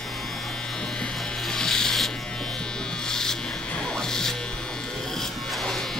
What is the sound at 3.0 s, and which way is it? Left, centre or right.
Electric shaver, centre.